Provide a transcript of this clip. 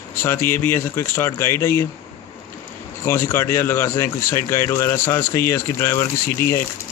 साथ ये भी ऐसा quick start guide है, ये कौन सी कार्ट्रिज आप लगा सकते हैं, quick start guide वगैरह। साथ इसका ये इसकी ड्राइवर की CD है एक।